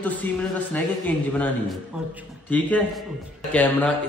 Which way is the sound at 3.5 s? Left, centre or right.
Centre.